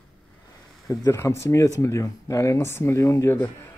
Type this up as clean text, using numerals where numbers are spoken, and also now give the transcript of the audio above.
كدير 500 مليون، يعني نص مليون ديال.